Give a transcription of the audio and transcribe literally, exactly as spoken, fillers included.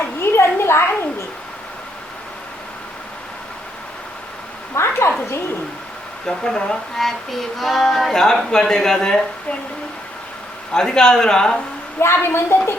ఈడు అన్ని లాగనింది. మాట్లాడుతూ చెయ్యి. చెప్పండి రా. Happy happy birthday కాదే, అది కాదురా. యాభై మంది వస్తే.